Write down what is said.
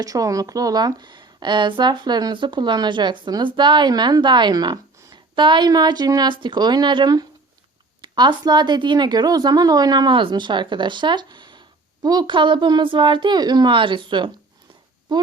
Çoğunluklu olan zarflarınızı kullanacaksınız. Daimen, daima. Daima jimnastik oynarım. Asla dediğine göre o zaman oynamazmış arkadaşlar. Bu kalıbımız vardı ya, ümarisu.